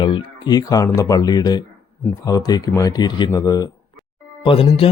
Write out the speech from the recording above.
ഈ കാണുന്ന പള്ളിയുടെ മുൻഭാഗത്തേക്ക് മാറ്റിയിരിക്കുന്നത്. 15-ാം.